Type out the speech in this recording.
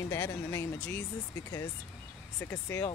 That in the name of Jesus, because sickle cell.